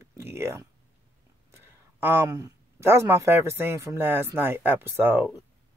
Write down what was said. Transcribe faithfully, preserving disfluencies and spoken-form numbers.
Yeah. Um, that was my favorite scene from last night episode.